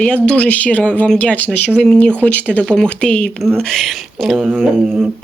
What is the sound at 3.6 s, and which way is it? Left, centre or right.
Speech, centre.